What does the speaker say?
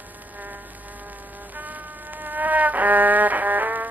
(no speech)